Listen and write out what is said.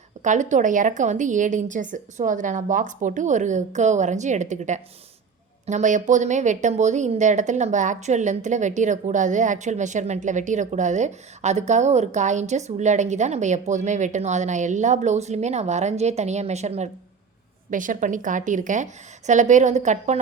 கழுத்தோட இறக்கம் வந்து 7 இன்ச்சஸ். ஸோ அதில் நான் பாக்ஸ் போட்டு ஒரு கர்வ் வரைஞ்சி எடுத்துக்கிட்டேன். நம்ம எப்போதுமே வெட்டும்போது இந்த இடத்துல நம்ம ஆக்சுவல் லென்த்தில் வெட்டிடக்கூடாது, ஆக்சுவல் மெஷர்மெண்ட்டில் வெட்டிடக்கூடாது. அதுக்காக ஒரு 1/4 இன்ச்சஸ் உள்ளடங்கி தான் நம்ம எப்போதுமே வெட்டணும். அதை நான் எல்லா ப்ளவுஸ்லையுமே நான் வரைஞ்சே தனியாக மெஷர் பண்ணி காட்டியிருக்கேன். சில பேர் வந்து கட் பண்ண.